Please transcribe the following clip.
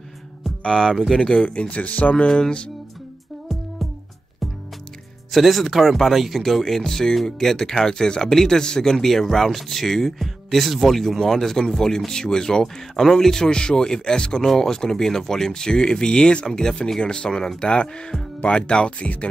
We're going to go into the summons. So this is the current banner you can go into, get the characters. I believe this is going to be a round 2. This is volume 1. There's going to be volume 2 as well. I'm not really too sure if Escanor is going to be in the volume 2. If he is, I'm definitely going to summon on that. But I doubt he's going